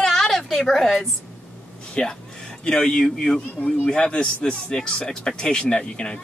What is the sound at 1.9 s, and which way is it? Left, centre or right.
Music, centre.